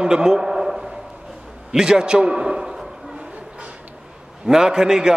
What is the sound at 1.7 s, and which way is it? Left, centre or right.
A man's voice, centre.